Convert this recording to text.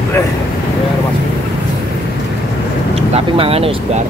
Ya, Mas. Tapi mangane wis bar.